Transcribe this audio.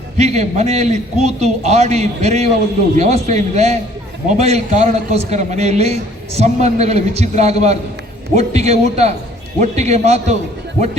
ಹೀಗೆ ಮನೆಯಲ್ಲಿ ಕೂತು ಆಡಿ ಬೆರೆಯುವ ಒಂದು ವ್ಯವಸ್ಥೆ ಏನಿದೆ, ಮೊಬೈಲ್ ಕಾರಣಕ್ಕೋಸ್ಕರ ಮನೆಯಲ್ಲಿ ಸಂಬಂಧಗಳು ವಿಚ್ಛಿದ್ರ ಆಗಬಾರ್ದು. ಒಟ್ಟಿಗೆ ಊಟ, ಒಟ್ಟಿಗೆ ಮಾತು, ಒಟ್ಟಿಗೆ.